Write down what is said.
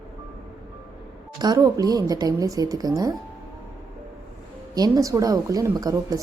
கருவேப்பிலையும் இந்த டைம்லேயே சேர்த்துக்கோங்க. எண்ணெய் சூடாகக்குள்ளே நம்ம கருவேப்பிலை.